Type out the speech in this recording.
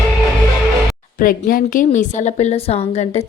ప్రజ్ఞాన్కి మీసాల పిల్ల సాంగ్ అంటే.